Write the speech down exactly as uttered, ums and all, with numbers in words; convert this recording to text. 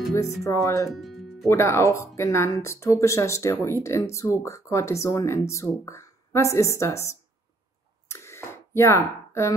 Withdrawal oder auch genannt topischer Steroidentzug, Cortisonentzug. Was ist das? Ja, ähm,